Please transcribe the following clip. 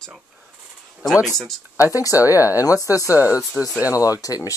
So, does that make sense? I think so, yeah. And what's this? What's this analog tape machine?